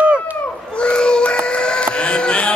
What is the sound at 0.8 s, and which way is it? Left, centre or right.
Child singing, left.